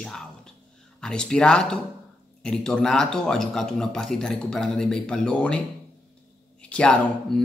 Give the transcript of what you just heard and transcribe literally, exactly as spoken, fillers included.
Out. Ha respirato, è ritornato, ha giocato una partita recuperando dei bei palloni. È chiaro,